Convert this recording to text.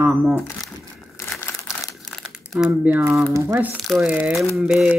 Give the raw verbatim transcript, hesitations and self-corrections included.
Abbiamo, questo è un